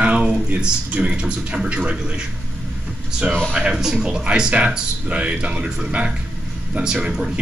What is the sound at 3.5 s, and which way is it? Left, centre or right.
A man's voice, centre.